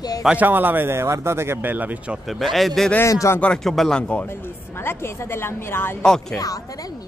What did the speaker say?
Facciamola vedere, guardate che bella, picciotte. E di dentro ancora più bella ancora. Bellissima, la chiesa dell'Ammiraglio, creata nel